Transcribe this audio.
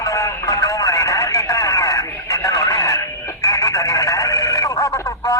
คอนโดใหม่นะที่สร้างเนี่ยเป็นถนนเนี่ยที่เกิดเหตุนะ อบต.